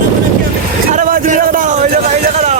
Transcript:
আরে ভাই, তুমি দাঁড়াও, এই জায়গা দাঁড়াও।